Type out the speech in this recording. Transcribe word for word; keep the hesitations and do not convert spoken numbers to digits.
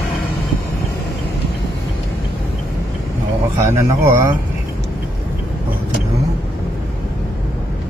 Oo, kanan ako ah. Oh, tignan mo.